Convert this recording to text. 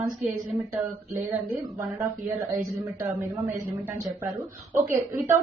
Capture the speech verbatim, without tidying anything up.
కి age limit లేదండి, one and half year age limit, minimum age limit అని చెప్పారు. Okay, without.